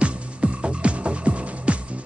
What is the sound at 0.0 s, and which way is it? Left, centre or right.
Music, right.